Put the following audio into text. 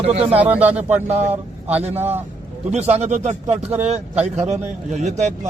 होते नारायण राणे पडणार, आले ना. तुम्ही सांगत होते तटकरे, काही खरं नाही, येत आहेत ना.